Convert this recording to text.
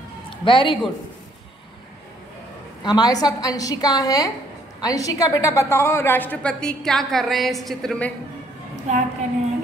Very good. हमारे साथ अंशिका हैं। अंशिका बेटा बताओ, राष्ट्रपति क्या कर रहे हैं इस चित्र में? बात कर रहे हैं।